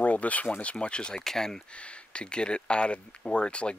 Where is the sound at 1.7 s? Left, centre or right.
Left.